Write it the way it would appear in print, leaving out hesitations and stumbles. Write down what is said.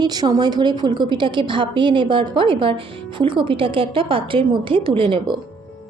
সময় ধরে ফুলকপিটাকে ভাপিয়ে নেবার পর এবার ফুলকপিটাকে একটা পাত্রের মধ্যে তুলে নেব।